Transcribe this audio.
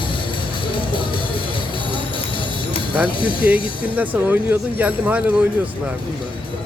Ben Türkiye'ye gittiğimde sen oynuyordun, geldim halen oynuyorsun abi bunda.